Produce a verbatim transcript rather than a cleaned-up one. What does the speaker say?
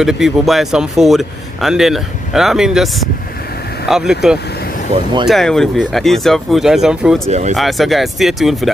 The people buy some food and then, and I mean, just have little time with it. Eat some fruit and some fruits. Yeah, Alright, so guys, stay tuned for that.